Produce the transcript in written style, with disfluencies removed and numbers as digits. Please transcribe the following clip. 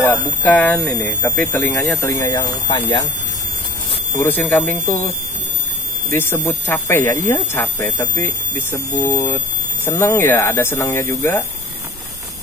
Bukan ini, tapi telinganya telinga yang panjang. Ngurusin kambing tuh disebut capek ya, iya capek, tapi disebut seneng ya, ada senangnya juga.